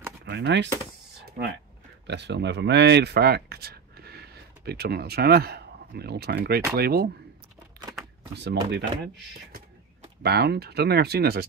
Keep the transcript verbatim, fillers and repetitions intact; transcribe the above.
Very nice. Right. Best film ever made. Fact. Big Trouble in Little China on the all-time greats label. Mister Moldy Damage. Bound. I don't think I've seen this. I